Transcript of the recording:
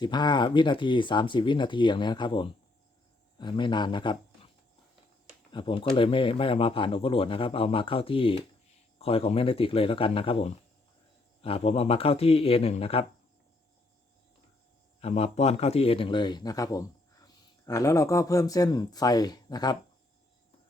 15 วินาที 30 วินาทีอย่างนี้นะครับผม ไม่นานนะครับ ผมก็เลยไม่เอามาผ่าน overload นะครับ เอามาเข้าที่ คอยของ magnetic เลยแล้วกันนะครับผม ผมเอามาเข้าที่ A1 นะครับ เอามาป้อนเข้าที่ A1 เลยนะครับผม แล้วเราก็เพิ่มเส้นไฟนะครับ